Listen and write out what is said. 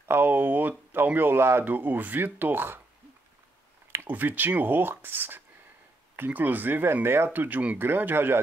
Ao meu lado, o Vitinho Horst, que inclusive é neto de um grande radialista.